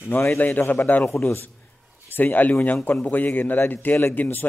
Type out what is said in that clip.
Noonu it la ñuy doxee ba Daaru Xudóos. Sëriñ Aliou Niang kon bu ko yégee na daal di teel a génn.